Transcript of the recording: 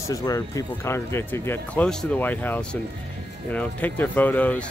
This is where people congregate to get close to the White House and, you know, take their photos.